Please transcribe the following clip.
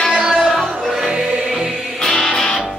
Love away.